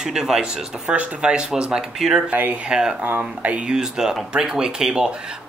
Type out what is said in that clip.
Two devices. The first device was my computer. I used the breakaway cable.